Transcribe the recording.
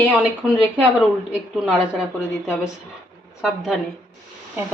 অনেকক্ষণ রেখে আবার একটু নাড়াচাড়া করে দিতে হবে সাবধানে।